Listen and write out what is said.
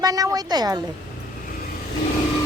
બનાવવું હોય તો હાલે.